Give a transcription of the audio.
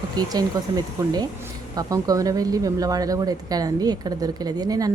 Key chain కోసం ఎత్తుకుండే. పాపం కొమరవెల్లి వేములవాడలో కూడా ఎతికాడండి, ఎక్కడ దొరకలేదు. నేను.